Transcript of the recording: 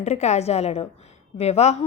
కాజాలడు. వివాహం.